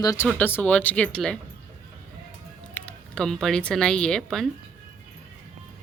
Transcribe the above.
सुंदर छोटंसं वॉच घेतलंय, कंपनीचं नाही आहे पण.